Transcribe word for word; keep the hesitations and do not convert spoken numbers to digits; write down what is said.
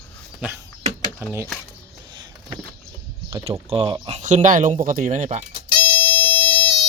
นะ คันนี้ กระจกก็ขึ้นได้ลงปกติไหมเนี่ยปะ